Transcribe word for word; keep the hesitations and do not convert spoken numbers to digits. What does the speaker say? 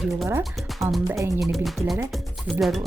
Videolara, anında en yeni bilgilere sizler.